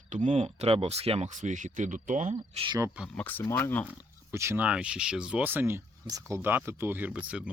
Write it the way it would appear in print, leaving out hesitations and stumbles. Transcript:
Тому треба в схемах своїх йти до того, щоб максимально, починаючи ще з осені, закладати ту гербіцидну.